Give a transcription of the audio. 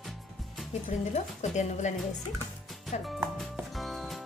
ఇప్పుడు ఇందులో కొద్దిగా నువ్వులను వేసి కలుపుకుందాం.